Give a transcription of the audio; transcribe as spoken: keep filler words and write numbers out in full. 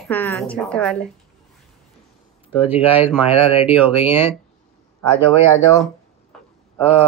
हाँ, छोटे वाले। तो जी गाइस, माहिरा रेडी हो गई हैं। आ जाओ भाई, आ जाओ।